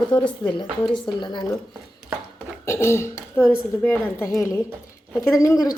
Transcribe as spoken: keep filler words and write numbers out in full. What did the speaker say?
ತೋರಿಸೋದಿಲ್ಲ ತೋರಿಸಲ್ಲ ನಾನು, ತೋರಿಸೋದು ಬೇಡ ಅಂತ ಹೇಳಿ. ಯಾಕೆಂದರೆ ನಿಮಗೆ ರುಚಿ.